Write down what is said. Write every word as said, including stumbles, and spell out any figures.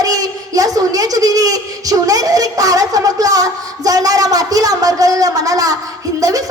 या सोन्याच्या दिनी शिवनेरीवर एक तारा चमकला. जळणाऱ्या मातीला, मरगळलेल्या मनाला हिंदवी.